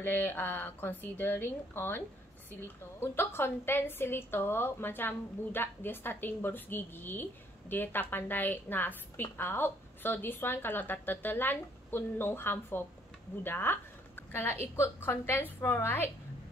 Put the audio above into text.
Boleh considering on Xylitol. Untuk content xylitol, macam budak dia starting berus gigi, dia tak pandai nak spit out. So this one kalau tak tertelan pun no harm for budak. Kalau ikut content fluoride,